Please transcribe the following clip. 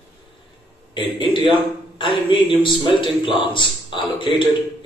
In India, aluminium smelting plants are located